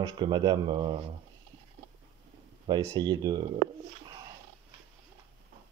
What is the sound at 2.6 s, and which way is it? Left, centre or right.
Speech, centre.